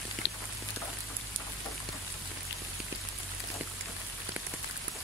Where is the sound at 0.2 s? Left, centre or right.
Left.